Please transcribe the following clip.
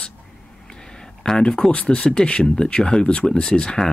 And of course the sedition that Jehovah's Witnesses have.